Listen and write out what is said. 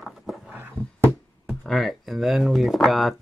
All right, and then we've got